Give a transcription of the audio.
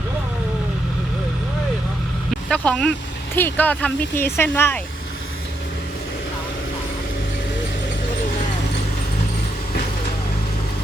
เจ้าของที่ก็ทำพิธีเส้นไหว้